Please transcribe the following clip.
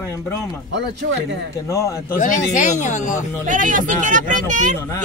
En broma. Hola, chuga, que no, entonces yo le enseño, no. Pero yo sí quiero aprender.